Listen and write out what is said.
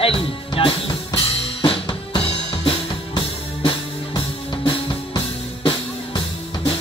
Elli, Yagi.